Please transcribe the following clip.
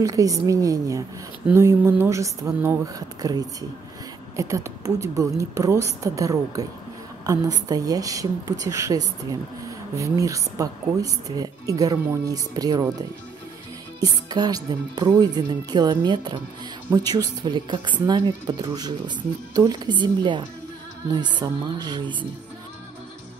Только изменения, но и множество новых открытий. Этот путь был не просто дорогой, а настоящим путешествием в мир спокойствия и гармонии с природой. И с каждым пройденным километром мы чувствовали, как с нами подружилась не только земля, но и сама жизнь.